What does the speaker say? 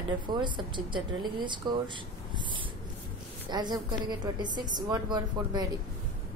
Standard 4, subject General English course. आज हम करेंगे 26 one word for many.